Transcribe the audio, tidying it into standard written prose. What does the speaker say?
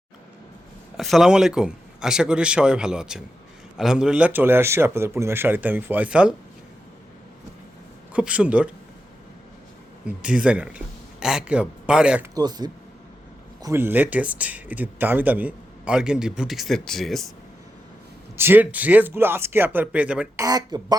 আসসালামু আলাইকুম, আশা করি সবাই ভালো আছেন। আলহামদুলিল্লাহ, চলে আসছি আপনাদের পূর্ণিমা শাড়িতে। আমি ফয়সাল। খুব সুন্দর ডিজাইনার, একেবারে এক্সক্লুসিভ, খুবই লেটেস্ট এই যে দামি দামি অর্গেন্ডি বুটিক্সের ড্রেস, যে ড্রেসগুলো আজকে আপনারা পেয়ে যাবেন একবার।